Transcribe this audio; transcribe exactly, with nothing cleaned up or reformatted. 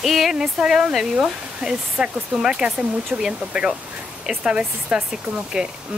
Y en esta área donde vivo se acostumbra que hace mucho viento, pero esta vez está así como que